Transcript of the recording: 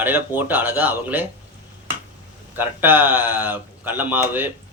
கடையில் போட்டு அழகாக அவங்களே கரெக்டாக கடல மாவு.